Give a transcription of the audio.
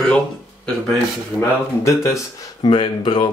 Bron erbij te vermelden. Dit is mijn bron.